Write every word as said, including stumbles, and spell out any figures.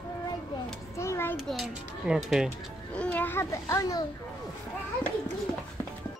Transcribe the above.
Stay right there. Stay right there. Okay. Yeah, have it. Oh no. I have idea.